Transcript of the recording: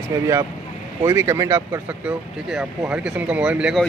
इसमें भी आप कोई भी कमेंट आप कर सकते हो, ठीक है। आपको हर किस्म का मोबाइल मिलेगा। और